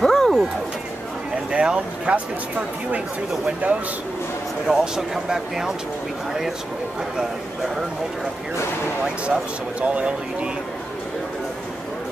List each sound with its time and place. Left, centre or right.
0.0 s a sound: centre
1.5 s speech: centre
3.6 s a man's voice: right
4.6 s speech: centre
9.0 s speech: centre